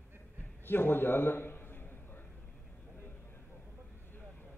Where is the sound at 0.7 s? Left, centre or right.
Left.